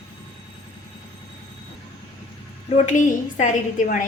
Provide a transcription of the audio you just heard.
રોટલી સારી રીતે વણાઈ.